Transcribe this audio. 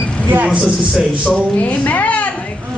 He wants us to save souls. Amen.